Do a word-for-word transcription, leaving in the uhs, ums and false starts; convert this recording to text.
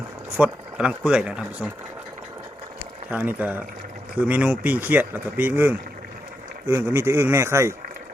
ຟົດ ກຳລັງເປື່ອຍແລ້ວທ່ານผู้ชม ทางนี้ก็คือเมนูปิ้งเขียดแล้วก็ปิ้งอึ่ง อึ่งก็มีแต่อึ่งแม่ไข่